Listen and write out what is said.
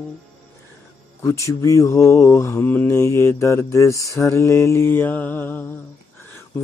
कुछ भी हो हमने ये दर्द सर ले लिया।